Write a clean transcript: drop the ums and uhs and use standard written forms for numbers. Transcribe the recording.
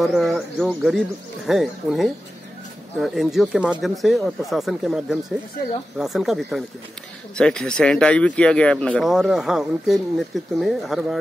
और जो गरीब हैं उन्हें एनजीओ के माध्यम से और प्रशासन के माध्यम से राशन का वितरण किया गया। सर, सैनिटाइज भी किया गया है नगर। और हाँ, उनके नेतृत्व में हर वार्ड।